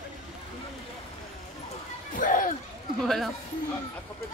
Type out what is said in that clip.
Voilà.